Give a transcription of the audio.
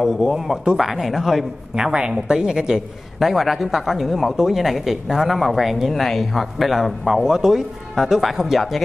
Của túi vải này nó hơi ngã vàng một tí nha các chị. Đấy, ngoài ra chúng ta có những cái mẫu túi như thế này các chị, nó màu vàng như thế này, hoặc đây là mẫu túi vải không dệt nha.